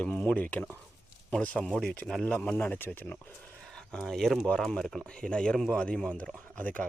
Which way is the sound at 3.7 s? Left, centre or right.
Centre.